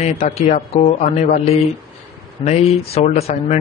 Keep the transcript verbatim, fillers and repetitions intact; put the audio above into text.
ताकि आपको आने वाली नई सोल्ड असाइनमेंट।